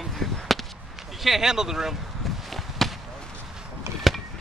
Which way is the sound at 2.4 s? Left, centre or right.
Centre.